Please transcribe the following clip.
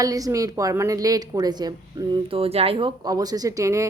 40 minute পর, মানে late করেছে। তো যাই হোক, অবশেষে ট্রেনে।